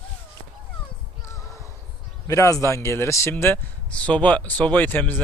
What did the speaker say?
Birazdan geliriz. Şimdi sobayı temizle.